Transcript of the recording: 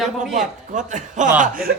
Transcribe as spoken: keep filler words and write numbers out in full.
ยังบ่มี กด บ่